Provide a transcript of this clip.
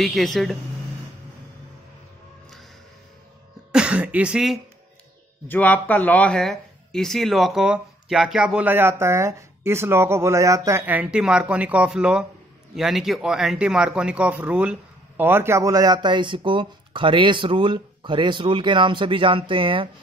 Acid. इसी जो आपका लॉ है, इसी लॉ को क्या क्या बोला जाता है? इस लॉ को बोला जाता है anti Markovnikov law, यानी कि anti Markovnikov rule. और क्या बोला जाता है इसको? खरेस रूल, खरेस रूल के नाम से भी जानते हैं।